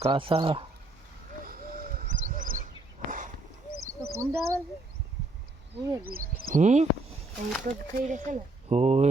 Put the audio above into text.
કાસા. તો ભૂંડા આવે છે? હમ. અહીં પગ ખાઈ રહેશે ને. હોવે.